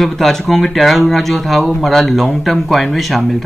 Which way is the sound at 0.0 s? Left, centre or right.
Centre.